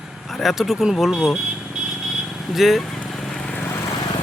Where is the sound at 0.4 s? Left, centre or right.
Centre.